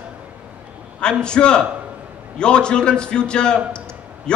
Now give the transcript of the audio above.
I'm sure your children's future,